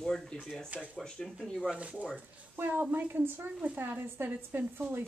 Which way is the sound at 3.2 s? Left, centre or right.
Right.